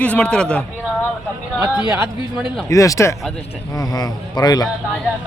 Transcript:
Use ಮಾಡ್ತೀರದು? ಮತ್ತೆ ಅದಕ್ಕೆ use ಮಾಡಿಲ್ಲ ನಾವು. ಇದು ಅಷ್ಟೇ? ಅದಷ್ಟೇ. ಹಾಂ, ಪರವಾಗಿಲ್ಲ.